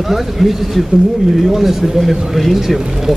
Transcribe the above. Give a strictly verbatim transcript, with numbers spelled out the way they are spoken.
п'ятнадцять місяців тому мільйони свідомих українців.